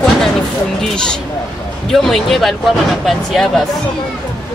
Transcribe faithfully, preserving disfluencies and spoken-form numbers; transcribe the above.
Ananifundisha ndio mwenyewe balikuwa wanapatia bafille.